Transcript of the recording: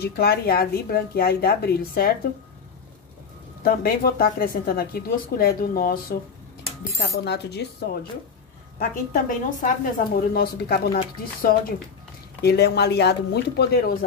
De clarear, de branquear e dar brilho, certo? Também vou estar acrescentando aqui 2 colheres do nosso bicarbonato de sódio. Pra quem também não sabe, meus amores, o nosso bicarbonato de sódio, ele é um aliado muito poderoso.